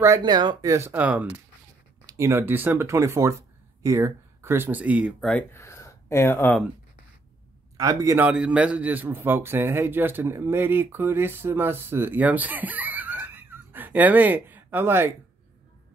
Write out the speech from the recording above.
Right now it's, you know, December 24th here, Christmas Eve, right? And I be getting all these messages from folks saying, hey, Justin, Merry Christmas. You know what I'm saying? You know what I mean? I'm like,